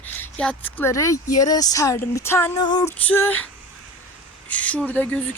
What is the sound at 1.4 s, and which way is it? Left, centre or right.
Female singing, centre.